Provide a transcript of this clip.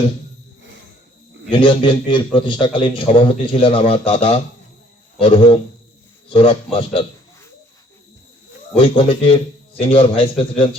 Union বিএনপির প্রতিষ্ঠাকালীন সভাপতি ছিলেন আমার দাদা মরহুম সোরাব মাস্টার। ওই কমিটির senior vice president.